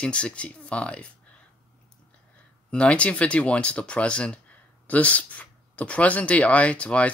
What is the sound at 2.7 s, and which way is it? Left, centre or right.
Speech, centre.